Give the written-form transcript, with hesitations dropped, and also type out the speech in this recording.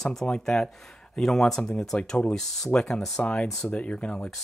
Something like that. You don't want something that's like totally slick on the sides so that you're gonna like